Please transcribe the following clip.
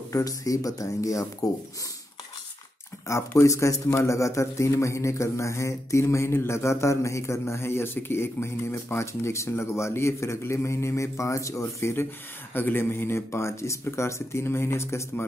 Doctors ही बताएंगे आपको। आपको इसका इस्तेमाल लगातार 3 महीने करना है, 3 महीने लगातार नहीं करना है। जैसे कि एक महीने में 5 इंजेक्शन लगवा लिए, फिर अगले महीने में 5 और फिर अगले महीने 5, इस प्रकार से 3 महीने इसका इस्तेमाल।